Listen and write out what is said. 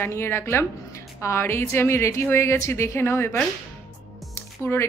জানিয়ে রাখলাম। আর এই যে আমি রেডি হয়ে গেছি, দেখে নাও এবার পুরো।